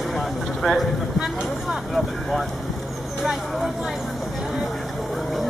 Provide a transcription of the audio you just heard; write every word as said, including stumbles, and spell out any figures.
Just a bit. How many? Right.